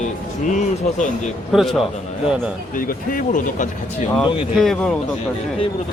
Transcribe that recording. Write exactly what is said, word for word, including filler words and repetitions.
줄 서서 이제 그렇죠. 구매를 하잖아요. 네네. 근데 이거 테이블 오더까지 같이 연동이 돼요. 아, 테이블 오더까지. 예, 예, 테이블 오더.